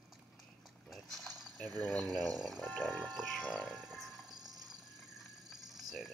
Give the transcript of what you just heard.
Let everyone know when we're done with the shrine. Say